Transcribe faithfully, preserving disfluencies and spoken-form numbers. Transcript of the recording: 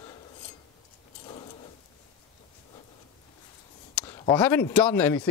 I haven't done anything.